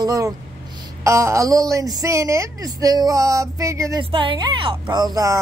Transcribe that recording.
A little incentive just to figure this thing out, because